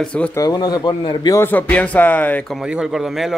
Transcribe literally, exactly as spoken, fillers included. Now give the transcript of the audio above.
El susto, uno se pone nervioso, piensa, eh, como dijo el Gordomelo,